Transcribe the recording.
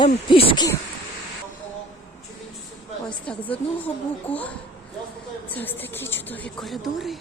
Пішки. Ось так з одного боку. Це ось такі чудові коридори.